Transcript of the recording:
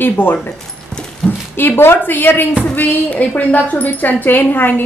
ఈ boards ear rings ఇప్పుడు ఇందాక చూపించాను చైన్ హ్యాంగింగ్.